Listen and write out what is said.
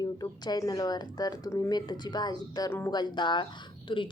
YouTube चॅनलवर. तर तुम्ही मेथीची भाजी तर मुगाची डाळ, तुरीची.